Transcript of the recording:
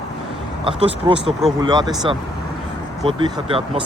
А хтось просто прогулятися, подихати атмосферою.